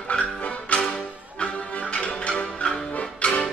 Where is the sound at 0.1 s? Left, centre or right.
Left.